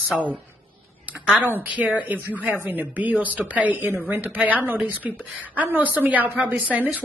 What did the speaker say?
So I don't care if you have any bills to pay, any rent to pay. I know these people, I know some of y'all probably saying this.